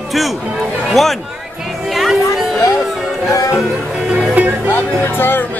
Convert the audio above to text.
2, 1. Happy retirement.